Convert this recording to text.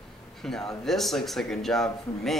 Now this looks like a job for me.